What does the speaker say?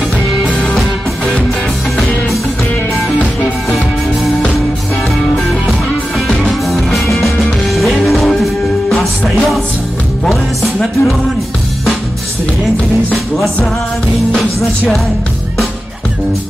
2 минуты остается, поезд на перроне. Встретились глазами невзначай.